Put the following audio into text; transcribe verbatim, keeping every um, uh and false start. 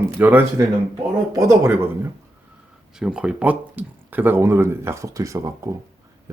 열한 시 되면 뻗어, 뻗어버리거든요. 지금 거의 뻗, 게다가 오늘은 약속도 있어갖고.